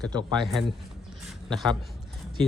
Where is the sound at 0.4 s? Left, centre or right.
Centre.